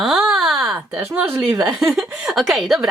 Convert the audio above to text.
A, też możliwe. Okej, dobra.